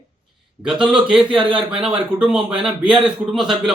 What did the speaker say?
గతంలో కేసీఆర్ గారి పైన, వారి కుటుంబం పైన, బీఆర్ఎస్ కుటుంబ సభ్యుల